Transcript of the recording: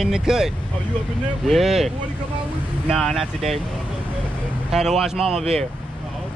In the cut. Oh, you up in there? Yeah. 40 come out with you? Nah, not today. Had to watch Mama Bear. Oh,